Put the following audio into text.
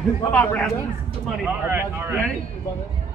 Come on, Brandon. This is the money. All right, all right. Ready?